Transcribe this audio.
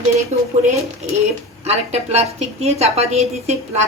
রেখে উপরে আরেকটা প্লাস্টিক দিয়ে চাপা দিয়ে দিয়েছি।